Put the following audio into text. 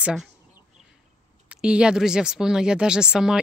И я, друзья, вспомнила, я даже сама.